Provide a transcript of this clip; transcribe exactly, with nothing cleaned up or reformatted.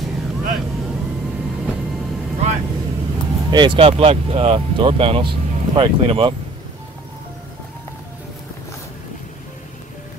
Hey. Right. Hey, it's got black uh, door panels. Probably clean them up.